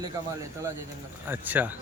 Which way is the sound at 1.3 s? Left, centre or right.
Centre.